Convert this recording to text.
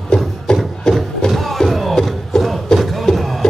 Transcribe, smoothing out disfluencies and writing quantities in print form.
Kyle, South Dakota.